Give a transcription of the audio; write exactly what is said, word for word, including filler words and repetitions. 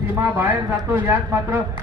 सीमा बाहेर जातो, यात मात्र.